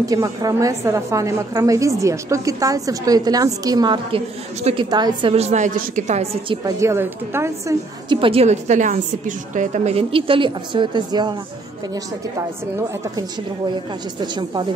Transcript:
Макраме, сарафаны макраме везде. Что китайцев, что итальянские марки, что китайцы. Вы же знаете, что китайцы типа делают китайцы, типа делают итальянцы, пишут, что это made in Italy, а все это сделано, конечно, китайцами. Но это, конечно, другое качество, чем под.